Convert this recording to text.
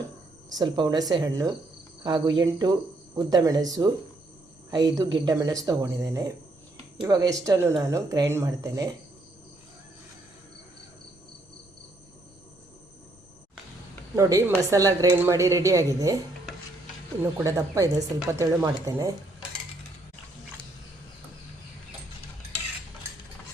ಸ್ವಲ್ಪ ಹುಣಸೆ ಹಣ್ಣು ಹಾಗೂ 8 ಉದ್ದ ಮೆಣಸು, 5 ಗಿಡ್ಡ ಮೆಣಸು ತೊಗೊಂಡಿದ್ದೇನೆ. ಇವಾಗ ಇಷ್ಟನ್ನು ನಾನು ಗ್ರೈಂಡ್ ಮಾಡ್ತೇನೆ. ನೋಡಿ, ಮಸಾಲ ಗ್ರೈಂಡ್ ಮಾಡಿ ರೆಡಿಯಾಗಿದೆ. ಇನ್ನೂ ಕೂಡ ದಪ್ಪ ಇದೆ, ಸ್ವಲ್ಪ ತೆಳು ಮಾಡ್ತೇನೆ.